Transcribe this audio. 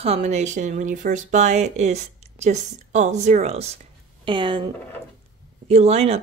Combination when you first buy it is just all zeros, and you line up.